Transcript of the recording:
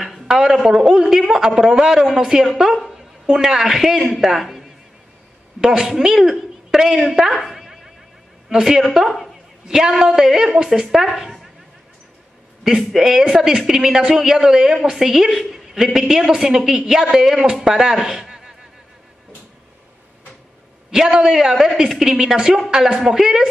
Ahora, por último, aprobaron, ¿no es cierto?, una agenda 2030, ¿no es cierto? Ya no debemos estar, esa discriminación ya no debemos seguir repitiendo, sino que ya debemos parar. Ya no debe haber discriminación a las mujeres.